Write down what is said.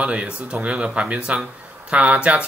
呢，也是同样的盘面上，它价钱。